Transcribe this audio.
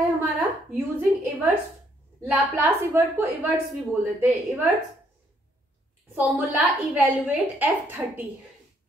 हमारा using Evarts, Laplace exert को इवर्ट्स भी बोल देते हैं, Everts formula evaluate F30।